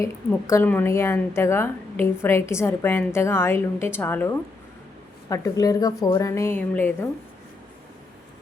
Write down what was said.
ముక్కలు మునిగే అంతగా, డీప్ ఫ్రైకి సరిపోయేంతగా ఆయిల్ ఉంటే చాలు. పర్టికులర్గా 4 అనే ఏం లేదు.